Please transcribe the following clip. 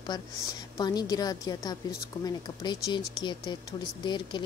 ऊपर पानी गिरा दिया था। फिर उसको मैंने कपड़े चेंज किए थे थोड़ी देर के लिए।